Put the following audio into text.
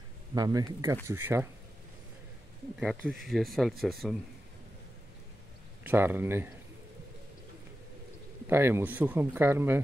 Mamy Gacusia. Gacuś jest salceson czarny. Daję mu suchą karmę.